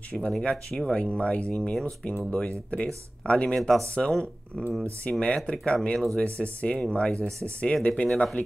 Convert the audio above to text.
Negativa, em mais e em menos, pino 2 e 3. Alimentação simétrica, menos VCC e mais VCC, dependendo da